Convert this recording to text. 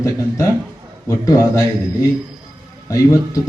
ಇರ್ತಕ್ಕಂಥ ಒಟ್ಟು ಆದಾಯದಲ್ಲಿ 50.